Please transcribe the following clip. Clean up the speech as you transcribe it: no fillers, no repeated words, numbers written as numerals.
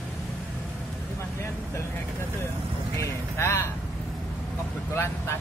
Jadi Mas Rian jalan kaki saja ya. Oke, saya kebetulan.